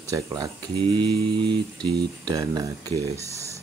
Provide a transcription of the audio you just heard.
Cek lagi di Dana guys.